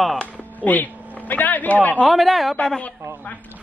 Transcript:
อุ้ย ไม่ได้พี่ อ๋อไม่ได้เหรอไปไป